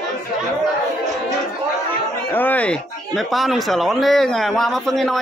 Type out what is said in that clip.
Ơi, ꞌmẹ ꞌpá ꞌnung sửa lón ꞌnị, ꞌngoa ꞌmá ꞌphớng ꞌnọi.